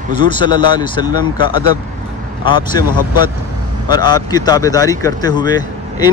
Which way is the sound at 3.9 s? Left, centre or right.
Centre.